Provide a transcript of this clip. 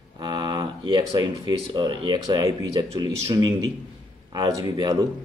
AXI interface or AXI IP is actually streaming the RGB value.